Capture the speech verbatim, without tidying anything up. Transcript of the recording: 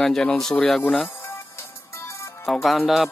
Dengan channel Surya Guna. Tahukah Anda?